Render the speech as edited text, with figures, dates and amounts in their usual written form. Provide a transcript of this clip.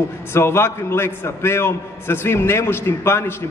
sa ovakvim Lex AP-om, sa svim nemuštim paničnim